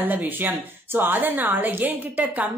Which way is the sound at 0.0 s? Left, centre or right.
Right.